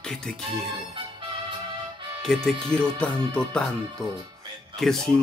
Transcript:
Que te quiero, que te quiero tanto, tanto, que sin